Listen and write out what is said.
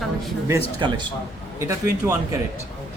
Best collection. এটা 21 carat.